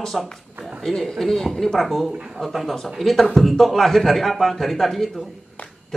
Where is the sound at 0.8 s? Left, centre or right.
Centre.